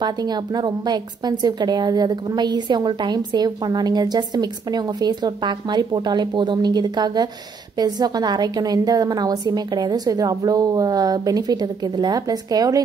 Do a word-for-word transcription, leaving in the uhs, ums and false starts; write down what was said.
பார்த்தீங்க அப்படின்னா ரொம்ப எக்ஸ்பென்சிவ் கிடையாது. அதுக்கப்புறமா ஈஸியாக உங்களுக்கு டைம் சேவ் பண்ணலாம். நீங்கள் ஜஸ்ட் மிக்ஸ் பண்ணி உங்கள் ஃபேஸில் ஒரு பேக் மாதிரி போட்டாலே போதும். நீங்கள் இதுக்காக பெருசாக உட்காந்து அரைக்கணும் எந்த விதமான அவசியமே கிடையாது. ஸோ இது அவ்வளோ பெனிஃபிட் இருக்குது இதில். Plus kaolin.